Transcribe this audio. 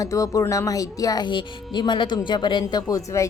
महत्त्वपूर्ण माहिती आहे जी मला तुमच्यापर्यंत पोचवायची.